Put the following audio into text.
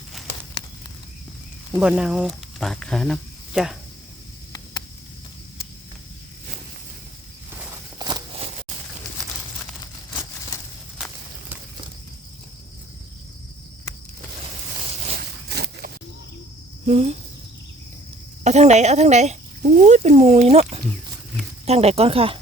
บ่เน่า ปาดขาน้ำ จ้ะ เอาทางไหน เอาทางไหน อุ้ย เป็นหมู่อยู่เนาะ ทางไหนก่อนค่ะ